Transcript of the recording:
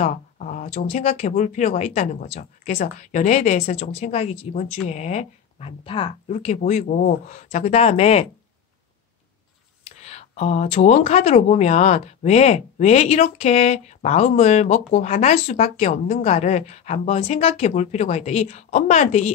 조금 생각해 볼 필요가 있다는 거죠. 그래서 연애에 대해서는 조금 생각이 이번 주에 많다. 이렇게 보이고, 자, 그 다음에 조언 카드로 보면 왜 이렇게 마음을 먹고 화날 수밖에 없는가를 한번 생각해 볼 필요가 있다. 이 엄마한테 이